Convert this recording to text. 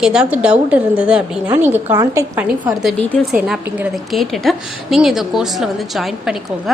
ஏதாவது டவுட் இருந்தது அப்படின்னா நீங்கள் காண்டாக்ட் பண்ணி ஃபர்தர் டீட்டெயில்ஸ் என்ன அப்படிங்கிறத கேட்டுட்டு நீங்கள் இந்த கோர்ஸில் வந்து ஜாயின் பண்ணிக்கோங்க.